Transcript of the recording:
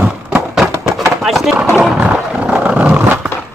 I just need.